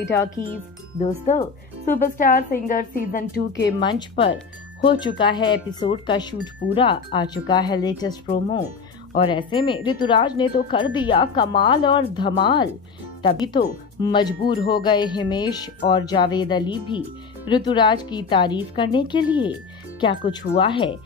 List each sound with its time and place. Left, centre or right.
0.9 s a woman's voice: left
3.8 s a woman's voice: centre